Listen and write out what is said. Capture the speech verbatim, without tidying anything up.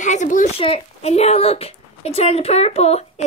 Has a blue shirt, and now look, it turned to purple.